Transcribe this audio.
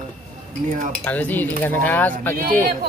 สปาเกตตี้กินกันนะคะ สปาเกตตี้